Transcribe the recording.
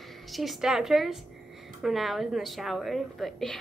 She stabbed hers when I was in the shower, but yeah.